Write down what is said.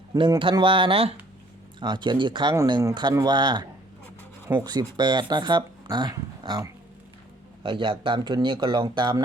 1 ธันวานะ เขียนอีกครั้ง1 ธันวา 68นะครับนะเอา ใครอยากตามชุดนี้ก็ลองตามนะ